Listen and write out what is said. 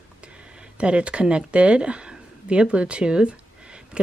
That it's connected via Bluetooth.